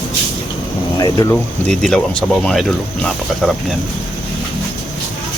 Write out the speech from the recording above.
Mga idol, oh, hindi dilaw ang sabaw, mga idol, oh. Napakasarap niyan.